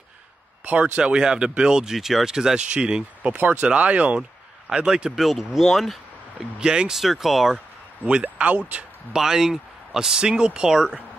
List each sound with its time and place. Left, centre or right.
0.9 s speech: centre
4.6 s speech: centre
5.2 s speech: centre
6.6 s speech: centre
7.0 s speech: centre
8.0 s speech: right
9.1 s speech: centre